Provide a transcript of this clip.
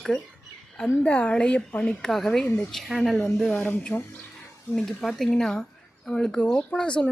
அந்த ஆலய பணிக்காகவே இந்த சேனல் வந்து ஆரம்பித்தோம். இன்றைக்கி பார்த்திங்கன்னா நம்மளுக்கு ஓப்பனாக சொல்லணும்.